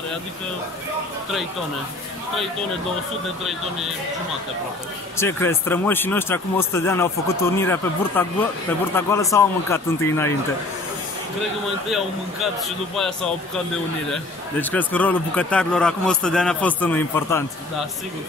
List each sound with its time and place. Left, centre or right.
5.1 s speech: centre
12.6 s a man's voice: centre